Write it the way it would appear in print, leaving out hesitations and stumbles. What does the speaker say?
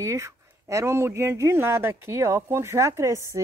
Era uma mudinha de nada aqui, ó. Quando já cresceu.